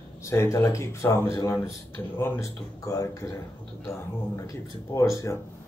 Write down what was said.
Se ei tällä kipsaamisella nyt sitten onnistukaan, eli se otetaan huomenna kipsi pois ja